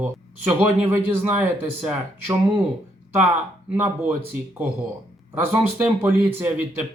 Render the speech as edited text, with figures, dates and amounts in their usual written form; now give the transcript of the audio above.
Сьогодні ви дізнаєтеся, чому та на боці кого. Разом з тим поліція відтепер.